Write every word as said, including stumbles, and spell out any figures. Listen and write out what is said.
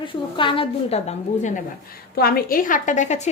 শুধু কানের দুলটার দাম বুঝে নেবার। তো আমি এই হারটা দেখাচ্ছি।